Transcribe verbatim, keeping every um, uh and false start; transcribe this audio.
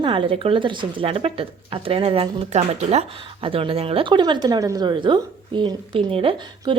നാലരക്കുള്ള ദർശനത്തിലാണ് പെട്ടത്. അത്രയും നേരം ഞങ്ങൾക്ക് നിൽക്കാൻ പറ്റില്ല. അതുകൊണ്ട് ഞങ്ങൾ കൊടിമരത്തിന്റെ അവിടെ നിന്ന് തൊഴുതു. പിന്നീട് ഗുരു.